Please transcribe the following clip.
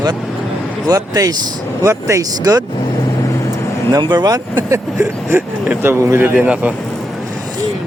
What taste? What taste? Good? Number one? Ito, bumili din ako.